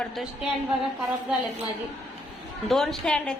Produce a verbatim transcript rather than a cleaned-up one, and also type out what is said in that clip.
तो स्टँड बघा, खराब झालेत माझे. दोन स्टँड आहेत.